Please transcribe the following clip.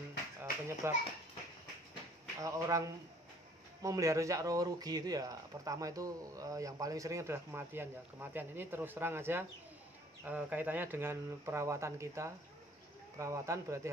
Penyebab orang memelihara cucak rowo rugi itu ya pertama itu yang paling sering adalah kematian ya. Kematian ini terus terang aja kaitannya dengan perawatan kita. Perawatan berarti.